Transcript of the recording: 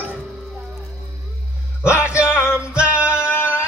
Like I'm